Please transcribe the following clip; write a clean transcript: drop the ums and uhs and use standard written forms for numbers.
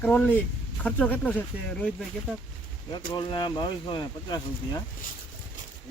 રોલની ખર્ચો કેટલો છે તે રોહિતભાઈ કહેતા? એક રોલના 2250 રૂપિયા.